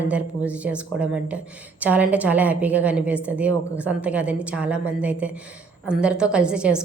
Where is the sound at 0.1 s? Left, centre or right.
Centre.